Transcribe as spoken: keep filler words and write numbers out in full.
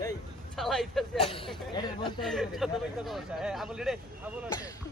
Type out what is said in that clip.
চালাইতেছি আমি। হ্যাঁ, আবুল রে, আবুল।